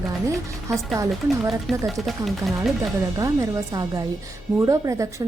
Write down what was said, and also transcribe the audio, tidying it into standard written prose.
హస్తాలకు నవరత్న ఖచ్చిత కంకణాలు దగదగా మెరవసాగాయి. మూడో ప్రదక్షిణ.